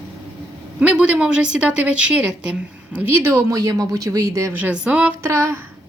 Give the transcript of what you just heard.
Ми будемо вже сідати вечеряти. Відео моє, мабуть, вийде вже завтра.